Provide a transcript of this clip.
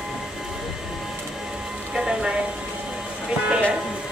Given my free.